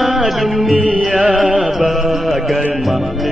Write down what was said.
Dunia bagai.